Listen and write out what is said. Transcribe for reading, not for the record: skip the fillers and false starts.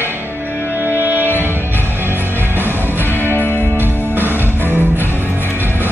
(no speech)